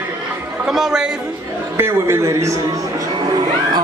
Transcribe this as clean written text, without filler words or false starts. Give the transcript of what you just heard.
Come on, Raisin. Bear with me, ladies.